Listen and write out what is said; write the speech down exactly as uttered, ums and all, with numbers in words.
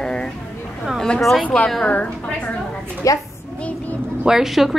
And the girls love her. Yes. Where's your